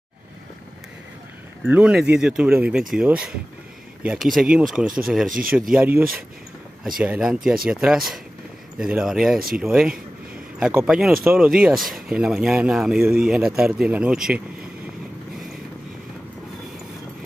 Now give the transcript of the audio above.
Lunes 10 de octubre de 2022 y aquí seguimos con estos ejercicios diarios hacia adelante, hacia atrás, desde la barriada de Siloé. Acompáñanos todos los días, en la mañana, a mediodía, en la tarde, en la noche.